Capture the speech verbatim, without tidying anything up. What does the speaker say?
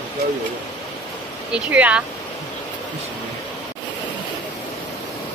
我不要游泳。你去啊。不行。